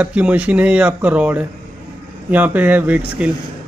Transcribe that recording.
आपकी मशीन है, ये आपका रॉड है, यहाँ पे है वेट स्केल।